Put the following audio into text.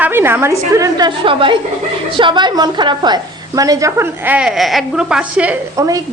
আমি না, আমার স্টুডেন্টরা সবাই সবাই মন খারাপ হয়, মানে যখন এক গ্রুপ আসে অনেক।